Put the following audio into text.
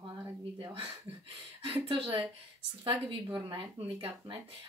Nahrať video, pretože sú fakt výborné, unikátne.